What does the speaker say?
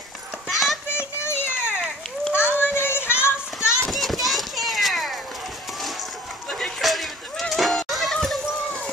Happy New Year! Holiday House Doggy Daycare! Look at Cody with the big.